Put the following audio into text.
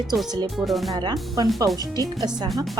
चोचले पुरवणारा पण पौष्टिक असा हा.